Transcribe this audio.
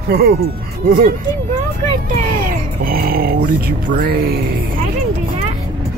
Something broke right there. Oh, what did you break? I didn't do that.